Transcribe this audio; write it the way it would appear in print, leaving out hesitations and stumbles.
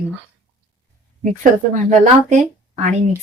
मिक्सरचं भांडं लावते आणि.